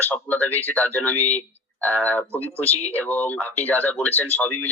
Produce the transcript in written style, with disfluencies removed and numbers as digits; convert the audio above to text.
সফলতা পেয়েছি, তার জন্য আমি খুবই খুশি এবং আপনি যা যা বলেছেন সবই।